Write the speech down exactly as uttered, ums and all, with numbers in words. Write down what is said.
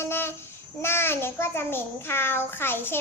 แน่ๆหน้าเนี่ยก็จะเหม็นคาวไข่ใช่